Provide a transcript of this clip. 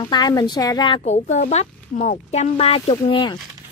Tay mình xè ra củ cơ bắp 130 ngàn.